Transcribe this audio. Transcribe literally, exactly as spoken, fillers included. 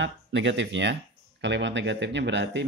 Negatifnya, kalimat negatifnya berarti.